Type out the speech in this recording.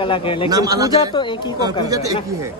अलग है, लेकिन पूजा तो एक ही को कर रहे हैं ना। नाम अलग है। पूजा तो एक ही है।